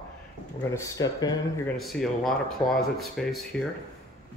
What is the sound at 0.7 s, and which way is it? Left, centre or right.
Speech, centre.